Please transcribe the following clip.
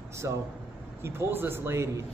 So he pulls this lady.